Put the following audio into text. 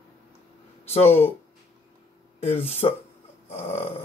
So it's.